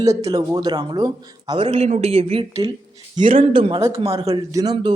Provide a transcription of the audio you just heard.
இல்லத்தில் ஓதுறாங்களோ அவர்களினுடைய வீட்டில் இரண்டு மலக்குமார்கள் தினந்தோறும்.